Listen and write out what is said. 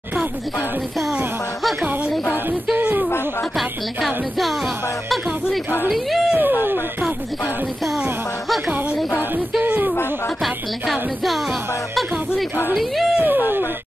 Gobbly gobbly gah, gobbly gobbly goo, gobbly gobbly gah, gobbly gobbly yoo, gobbly gobbly gah, gobbly gobbly goo, gobbly gobbly gah, gobbly gobbly yoo.